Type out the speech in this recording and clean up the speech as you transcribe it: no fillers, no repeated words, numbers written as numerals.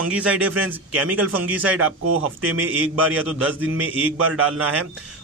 Fungicide है friends, chemical fungicide आपको हफ्ते में एक बार या तो 10 दिन में एक बार डालना है।